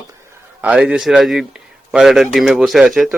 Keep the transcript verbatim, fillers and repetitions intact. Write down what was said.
আর এই যে সিরাজি পায়রাটা ডিমে বসে আছে। তো।